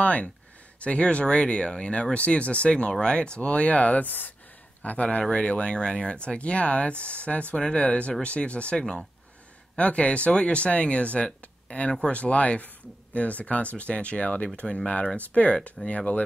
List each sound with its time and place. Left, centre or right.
0.0 s speech: left
4.8 s speech: left
7.5 s speech: centre
7.8 s speech: left
8.7 s speech: centre
9.8 s speech: left